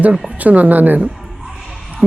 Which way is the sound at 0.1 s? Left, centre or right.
Centre.